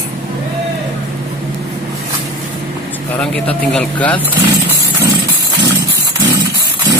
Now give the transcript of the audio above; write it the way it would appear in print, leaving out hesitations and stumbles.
Sekarang kita tinggal gas.